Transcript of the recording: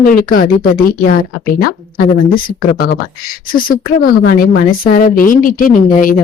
உங்களுக்கு அதிபதி யார் அப்படின்னா அது வந்து சுக்கிர பகவான். ஸோ சுக்கிர பகவானை மனசார வேண்டிட்டு நீங்க இதை